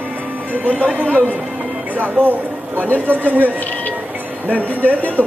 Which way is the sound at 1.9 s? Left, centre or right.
Right.